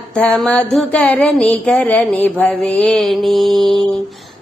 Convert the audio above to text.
మధుకర నికర నిభవేణి.